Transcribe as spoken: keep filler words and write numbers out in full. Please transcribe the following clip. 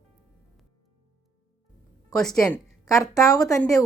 Question: കർത്താവ് തന്റെ.